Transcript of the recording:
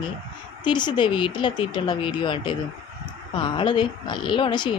തിരിച്ചതേ വീട്ടിലെത്തിയിട്ടുള്ള video ആട്ടോ ഇത്. അപ്പോൾ ആളിതേ നല്ലോണം.